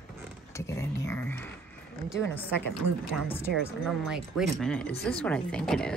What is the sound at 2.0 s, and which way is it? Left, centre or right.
A woman's voice, centre.